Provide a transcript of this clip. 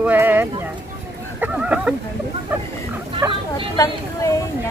Kuenya. Potong kuenya.